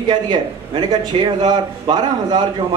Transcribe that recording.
कह दिया है, मैंने कहा 6,000 12,000 जो हमारे।